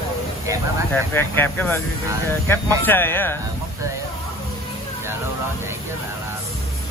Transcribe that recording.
Kẹp á bác. Kẹp cái kép móc xe á. Móc xe á. Giờ lâu lo vậy chứ là.